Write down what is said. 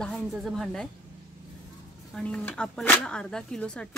10 इंचाचं भांडं आहे आणि आपल्याला अर्धा किलोसाठी.